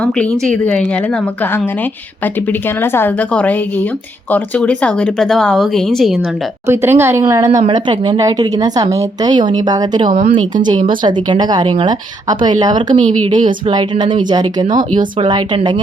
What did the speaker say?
Clean ചെയ്ത് കഴിഞ്ഞാൽ നമുക്ക് അങ്ങനെ പറ്റിപ്പിടിക്കാനുള്ള സാധ്യത കുറയുകയും കുറച്ചുകൂടി സൗകര്യപ്രദമാവുകയും ചെയ്യുന്നുണ്ട്. അപ്പോൾ ഇത്രയും കാര്യങ്ങളാണ് നമ്മൾ പ്രഗ്നൻ്റ് ആയിട്ടിരിക്കുന്ന സമയത്ത് യോനി ഭാഗത്ത് രോമം നീക്കം ചെയ്യുമ്പോൾ ശ്രദ്ധിക്കേണ്ട കാര്യങ്ങൾ. അപ്പോൾ എല്ലാവർക്കും ഈ വീഡിയോ യൂസ്ഫുൾ ആയിട്ടുണ്ടെന്ന് വിചാരിക്കുന്നു. യൂസ്ഫുൾ ആയിട്ടുണ്ടെങ്കിൽ